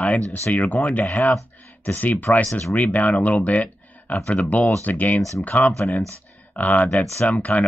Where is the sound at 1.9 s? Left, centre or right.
Left.